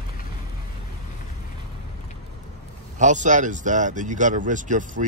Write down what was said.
How sad is that, that you got to risk your free